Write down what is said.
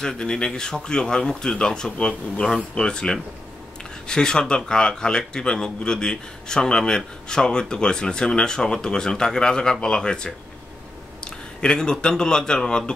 যিনি নাকি সক্রিয়ভাবে মুক্তিযুদ্ধে অংশগ্রহণ করেছিলেন, সেই সর্দার খালেক টিপাইমুখ বিরোধী সংগ্রামের সভাপতিত্ব করেছিলেন, সেমিনার সভাপতিত্ব করেছিলেন, তাকে রাজাকার বলা হয়েছে। এটা কিন্তু অত্যন্ত লজ্জার ব্যাপার।